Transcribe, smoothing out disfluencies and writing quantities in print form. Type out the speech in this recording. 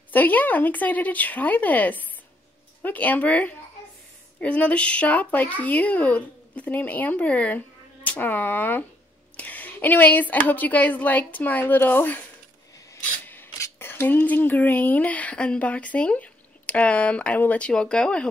So yeah, I'm excited to try this. Look, Amber. There's another shop like you with the name Amber. Aww. Anyways, I hope you guys liked my little Klenzing Grain unboxing. I will let you all go. I hope